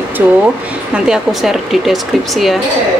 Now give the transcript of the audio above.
Hijau. Nanti aku share di deskripsi ya.